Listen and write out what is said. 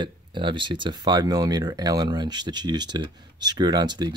Obviously it's a 5mm Allen wrench that you use to screw it onto the